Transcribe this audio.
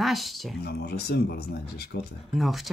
No może symbol znajdziesz, kotek. No.